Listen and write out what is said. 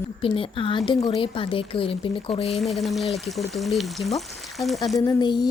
പിന്നെ ആദ്യം കുറേ പതയൊക്കെ വരും. പിന്നെ കുറേ നേരം നമ്മൾ ഇളക്കി കൊടുത്തുകൊണ്ടിരിക്കുമ്പോൾ അതിൽ നിന്ന് നെയ്യ്.